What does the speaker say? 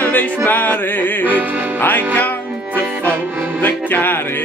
Irish marriage, I can't afford a carriage.